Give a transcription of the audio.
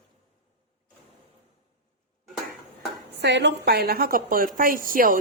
ใส่ลงไปแล้วเราก็เปิดไฟเคี่ยว